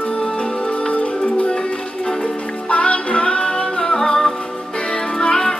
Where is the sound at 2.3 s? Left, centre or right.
Left; by 4.4 s centre.